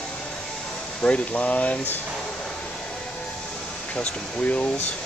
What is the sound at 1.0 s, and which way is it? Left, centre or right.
Speech, left.